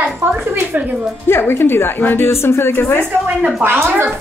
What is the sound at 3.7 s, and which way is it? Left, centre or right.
Speech, right.